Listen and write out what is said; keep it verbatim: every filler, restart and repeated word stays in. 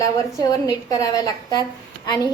वरचेवर नीट कराव्या लागतात आणि.